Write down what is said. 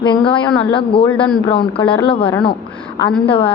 வெங்காயம் நல்லா golden brown கலரில் வரணும். அந்த.